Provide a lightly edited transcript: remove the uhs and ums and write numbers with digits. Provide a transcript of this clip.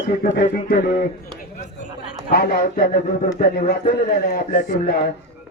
Fielding केली. All आउटच्या नजरेतून त्यांनी वाचवलेलं नाही आपल्या टीमला.